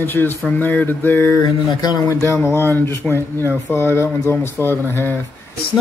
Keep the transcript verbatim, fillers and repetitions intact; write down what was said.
Inches from there to there, and then I kind of went down the line and just went, you know, five. That one's almost five and a half. It's